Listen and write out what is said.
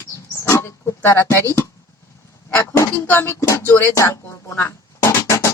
তাহলে খুব তাড়াতাড়ি। এখন কিন্তু আমি খুব জোরে জাল করব না।